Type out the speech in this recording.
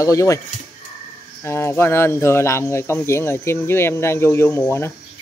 Cô chú ơi. Có nên thừa làm người công chuyện rồi thêm với em đang vô mùa nữa.